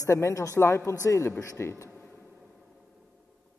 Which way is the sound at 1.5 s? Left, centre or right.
Left.